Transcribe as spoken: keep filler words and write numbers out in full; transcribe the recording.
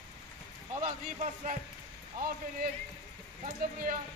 Kalan iyi pas ver. Aferin. Sen de buraya.